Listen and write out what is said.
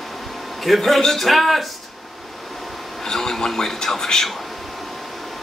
Give her the test! There's only one way to tell for sure.